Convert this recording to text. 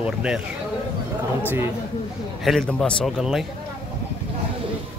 Wardheer. Runtii xilli dambaan soo galnay.